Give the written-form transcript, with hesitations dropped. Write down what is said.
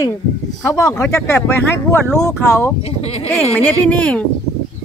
เขาบอกเขาจะเก็บไปให้บวชลูกเขาเก่งไหมเนี่ยพี่นิ่ง